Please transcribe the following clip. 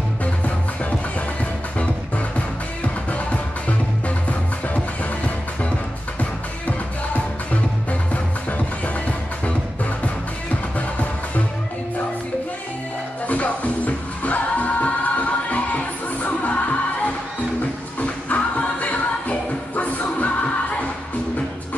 Let's go.